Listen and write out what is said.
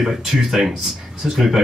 About two things. So it's going to be about